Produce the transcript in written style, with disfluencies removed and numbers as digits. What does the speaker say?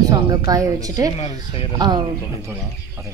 So அங்கே காய வச்சுட்டு.